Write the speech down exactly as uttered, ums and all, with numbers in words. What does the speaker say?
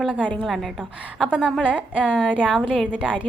ഉള്ള കാര്യങ്ങളാണ് കേട്ടോ. അപ്പോൾ നമ്മൾ രാവിലെ എഴുന്നേറ്റ് അരി.